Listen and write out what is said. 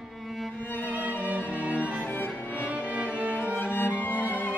(no speech)